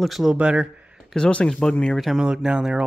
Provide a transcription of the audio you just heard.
Looks a little better because those things bug me every time I look down. They're all